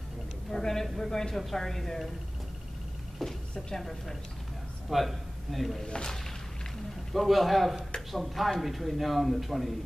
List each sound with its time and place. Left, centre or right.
0.5 s a sound: centre
0.8 s speech: centre
3.2 s a man's voice: centre
5.9 s speech: left
7.1 s speech: centre